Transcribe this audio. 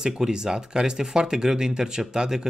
Securizat, care este foarte greu de interceptat de către